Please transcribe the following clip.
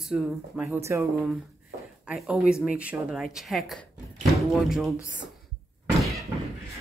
To my hotel room, I always make sure that I check the wardrobes.